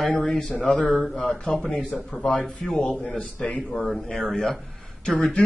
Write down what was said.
Refineries and other companies that provide fuel in a state or an area to reduce.